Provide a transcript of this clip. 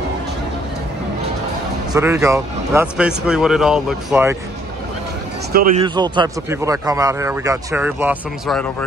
So there you go. That's basically what it all looks like. Still the usual types of people that come out here. We got cherry blossoms right over